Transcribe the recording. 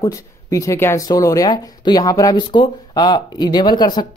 कुछ पीछे क्या इंस्टॉल हो रहा है, तो यहाँ पर आप इसको इनेबल कर सकते।